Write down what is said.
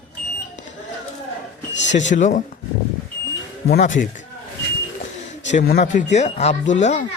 সে ছিল মুনাফিক। সে মুনাফিককে আবদুল্লাহ।